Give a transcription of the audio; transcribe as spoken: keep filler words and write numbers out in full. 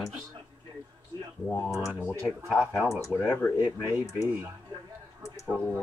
One, and we'll take the top helmet, whatever it may be, for.